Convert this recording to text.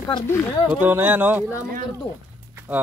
Luto na yan, oh. Kailangan kardo.